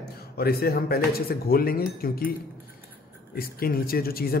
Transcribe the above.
और इसे हम पहले अच्छे से घोल लेंगे क्योंकि इसके नीचे जो चीज़ें।